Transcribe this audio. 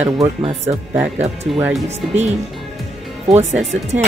Got to work myself back up to where I used to be. 4 sets of 10.